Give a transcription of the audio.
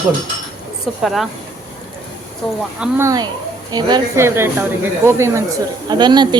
ಸೂಪರಾ? So ಅಮ್ಮ ever favourite ಅವರಿಗೆ ಗೋಬಿ ಮಂಚೂರಿ. ಅದನ್ನು.